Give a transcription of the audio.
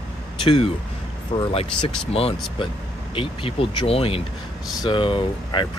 2 for like 6 months, but 8 people joined. So I